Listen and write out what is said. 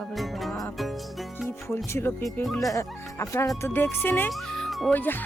বাপরে বাপ, কি ফুল ছিল পেঁপেগুলো, আপনারা তো দেখছেন। ওই যে।